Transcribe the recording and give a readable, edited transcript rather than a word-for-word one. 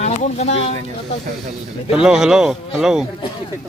Hello, hello, hello.